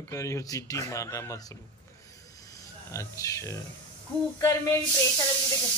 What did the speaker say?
करियो सीटी मार रहा मशरूम। अच्छा, कुकर में भी प्रेशर लगी, देखो।